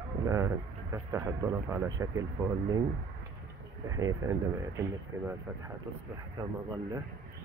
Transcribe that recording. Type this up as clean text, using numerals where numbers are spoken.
الآن تفتح الضلف على شكل folding، بحيث عندما يتم اكتمال فتحة تصبح كمظلة.